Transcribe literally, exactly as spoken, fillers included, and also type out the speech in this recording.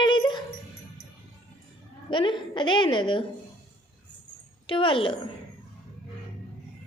ಹೇಳಿದು ಗನ ಅದೇನದು? ಟುವಲ್ಲು.